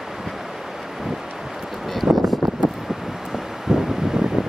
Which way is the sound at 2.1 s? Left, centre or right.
Centre.